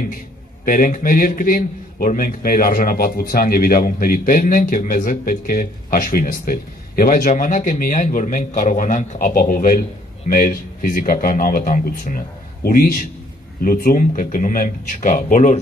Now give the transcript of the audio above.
Տեր ենք մեր երկրին, որ մենք մեր արժանապատվության եւ իրավունքների տերն ենք եւ մեզ հետ պետք է հաշվի նստել։ Եվ այդ ժամանակ է միայն, որ մենք կարողանանք ապահովել մեր ֆիզիկական անվտանգությունը։ Ուրիշ լուծում, կրկնում եմ, չկա։ Բոլոր։